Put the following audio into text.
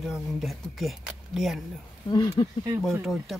Ndeh bu geh điện. Bơ trôi chăp.